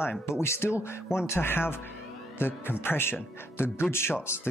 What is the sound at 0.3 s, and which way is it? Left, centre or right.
Speech, left.